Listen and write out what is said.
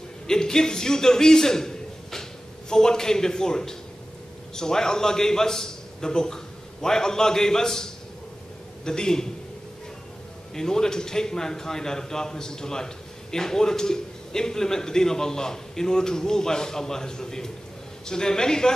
It gives you the reason for what came before it. So why Allah gave us the book? Why Allah gave us the deen? In order to take mankind out of darkness into light, in order to implement the deen of Allah, in order to rule by what Allah has revealed. So there are many verses.